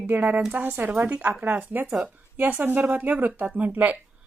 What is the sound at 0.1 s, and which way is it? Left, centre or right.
Speech, right.